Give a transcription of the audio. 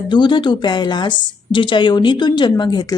दूध तू प्यायलास, जिच्या योनीतून जन्म घेतला.